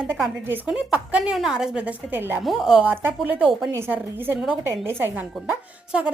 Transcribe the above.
అంతా కంప్లీట్ చేసుకుని పక్కనే ఉన్న ఆర్ఎస్ బ్రదర్స్కి అయితే వెళ్ళాము. అత్తాపూర్లో అయితే ఓపెన్ చేశారు రీసెంట్గా, ఒక 10 డేస్ అయింది అనుకుంటా. సో అక్కడ.